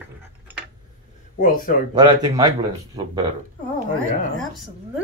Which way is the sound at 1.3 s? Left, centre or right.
Left.